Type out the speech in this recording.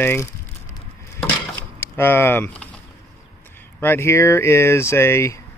Right here is a